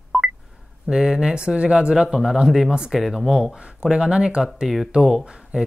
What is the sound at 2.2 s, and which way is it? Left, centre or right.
Speech, centre.